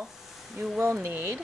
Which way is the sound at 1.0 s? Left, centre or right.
Right.